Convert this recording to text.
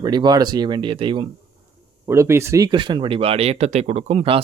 வழிபாடு செய்ய வேண்டிய தெய்வம் உடுப்பி ஸ்ரீகிருஷ்ணன் வழிபாடு ஏற்றத்தை கொடுக்கும்.